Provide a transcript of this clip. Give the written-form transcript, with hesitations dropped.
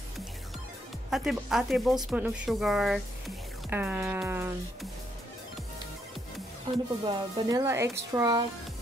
A tablespoon of sugar, ano pa ba? Vanilla extract.